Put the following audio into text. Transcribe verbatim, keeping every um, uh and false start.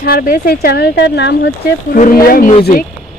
ছাড়বে, সেই চ্যানেলটার নাম হচ্ছে পুরুলিয়া মিউজিক।